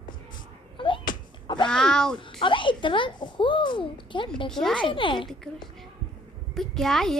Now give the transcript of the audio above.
अबे अबे आउट। अबे इतना, ओहो क्या डेकोरेशन है। क्या ये?